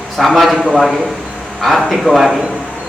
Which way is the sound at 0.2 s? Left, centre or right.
Centre.